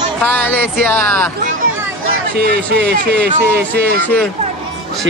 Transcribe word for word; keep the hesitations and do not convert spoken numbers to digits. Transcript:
Hai, Alesia! Și, și, și, și, și, și. Și.